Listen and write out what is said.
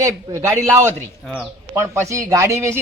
ગાડી લાવો તરી. પણ પછી ગાડી વેચી.